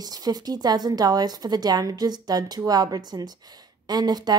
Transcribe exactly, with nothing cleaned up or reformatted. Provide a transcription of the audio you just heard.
fifty thousand dollars for the damages done to Albertsons, and if that